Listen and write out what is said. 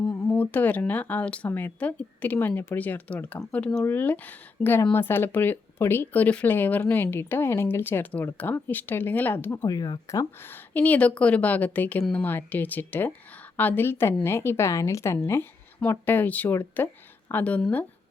മൂത്ത് വരുന്ന ആ ഒരു സമയത്ത് ഇത്തിരി മഞ്ഞൾപ്പൊടി ചേർത്ത് കൊടുക്കാം. ഒരു നുള്ള് ഗരം മസാലപ്പൊടി ഒരു ഫ്ലേവറിന് വേണ്ടിയിട്ട് വേണമെങ്കിൽ ചേർത്ത് കൊടുക്കാം. ഇഷ്ടമില്ലെങ്കിൽ അതും ഒഴിവാക്കാം. ഇനി ഇതൊക്കെ ഒരു ഭാഗത്തേക്കൊന്ന് മാറ്റി വെച്ചിട്ട് അതിൽ തന്നെ ഈ പാനിൽ തന്നെ മുട്ട ഒഴിച്ച് കൊടുത്ത് അതൊന്ന്